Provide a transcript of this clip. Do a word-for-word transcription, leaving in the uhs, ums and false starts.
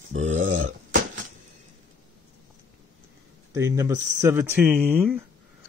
Day number seventeen.